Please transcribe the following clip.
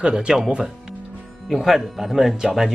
克的酵母粉，用筷子把它们搅拌均。